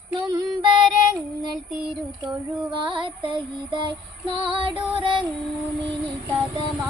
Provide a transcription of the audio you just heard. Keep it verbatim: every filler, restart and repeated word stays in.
നൊമ്പരങ്ങൾ തിരുതൊഴുവാർത്ത ഇതായി നാടുറങ്ങുമിനി കഥ.